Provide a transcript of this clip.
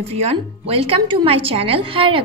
Everyone, welcome to my channel Hara.